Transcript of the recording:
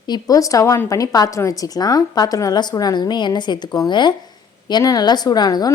இப்போது stove on பண்ணி பாத்திரம் வச்சுக்கலாம். பாத்திரம் நல்லா சூடானதுமே எண்ணெய் சேர்த்துக்கோங்க. எண்ணெய் நல்லா சூடானதும்